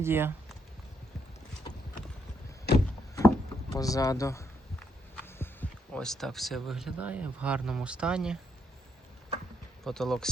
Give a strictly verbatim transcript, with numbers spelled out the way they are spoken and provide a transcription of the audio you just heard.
Позаду. Ось так все виглядає в гарному стані. Потолок.